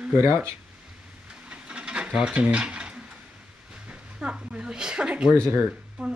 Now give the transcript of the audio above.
Good, ouch? Talk to me. Not really. Where does it hurt?